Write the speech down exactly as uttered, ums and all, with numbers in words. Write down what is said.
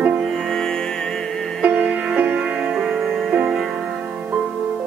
Me.